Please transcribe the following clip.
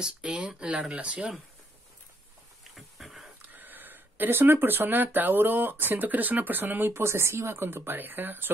En la relación. Eres una persona, Tauro, siento que eres una persona muy posesiva con tu pareja.